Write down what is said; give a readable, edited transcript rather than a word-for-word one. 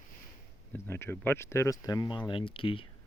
Не знаю, чи ви бачите, росте маленький.